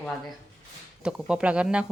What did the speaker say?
વાગે તો કપડાં કરી નાખું.